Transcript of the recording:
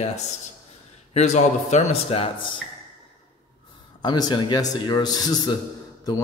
Guessed. Here's all the thermostats. I'm just going to guess that yours is the